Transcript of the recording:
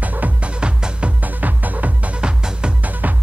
(no speech)